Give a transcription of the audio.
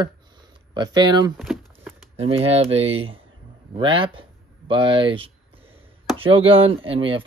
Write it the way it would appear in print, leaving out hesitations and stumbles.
By Phantom. Then we have a wrap by Shogun, and we have